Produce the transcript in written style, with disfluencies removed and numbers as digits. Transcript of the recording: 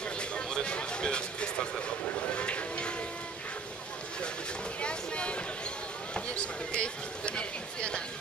El amor es unas piedras que está cerrado. ¿Y eso por qué dices tú que no funciona?